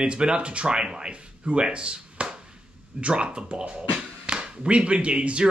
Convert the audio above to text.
It's been up to Trilife, who has dropped the ball. We've been getting